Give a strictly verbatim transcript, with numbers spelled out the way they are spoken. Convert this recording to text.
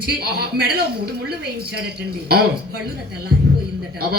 ఆహా. మెడలో మూడు ముళ్ళు వేయించాడటండి. అవును. పళ్ళున తెల్లారిపోయిందట. అబ్బా.